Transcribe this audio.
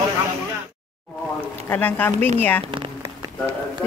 Kandang kambing ya.